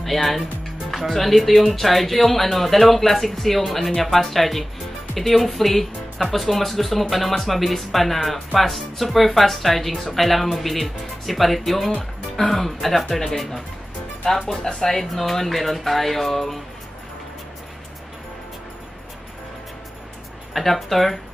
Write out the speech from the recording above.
Ayan. So, andito yung charge. Yung ano, dalawang klase kasi yung ano niya, fast charging. Ito yung free. Tapos kung mas gusto mo pa ng mas mabilis pa na fast, super fast charging, so kailangan mo bilhin separate yung adapter na ganito. Tapos aside nun, meron tayong adapter.